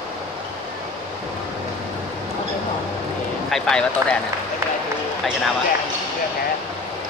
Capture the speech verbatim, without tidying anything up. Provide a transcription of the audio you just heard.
ใครไปวะโต๊ะแดนเนี่ย ใครชนะวะ แดงแพ้